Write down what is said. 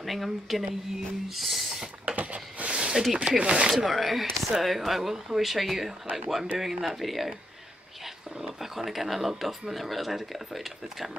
I'm gonna use a deep treatment tomorrow, so I will always show you like what I'm doing in that video. Yeah, I've got to log back on again. I logged off and then realised I had to get the footage off this camera.